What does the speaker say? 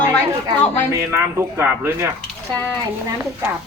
ไว้ มีน้ำทุกกาบเลยเนี่ย ใช่ มีน้ำทุกกาบ